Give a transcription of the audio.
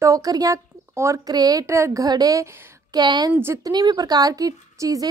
टोकरियाँ और क्रेट, घड़े, कैन, जितनी भी प्रकार की चीज़ें।